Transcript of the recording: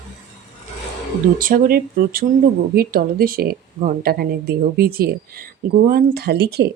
দুধসাগরের প্রচণ্ড গভীর তলদেশে ঘণ্টাখানেক দেহ ভিজিয়ে গোয়ান থালি খেয়ে